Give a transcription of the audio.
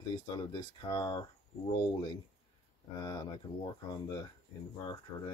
At least I'll have this car rolling and I can work on the inverter.